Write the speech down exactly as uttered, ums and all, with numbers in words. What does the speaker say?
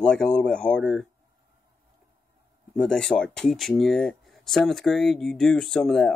Like a little bit harder, but they start teaching you it. Seventh grade, you do some of that.